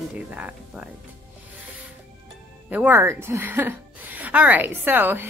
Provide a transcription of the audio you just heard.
Do that, but it worked. All right, so